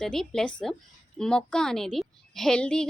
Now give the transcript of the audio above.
Plus మొక్క అనేది హెల్దీగా.